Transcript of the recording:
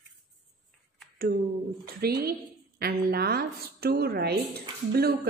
2, 3 and last 2 right blue.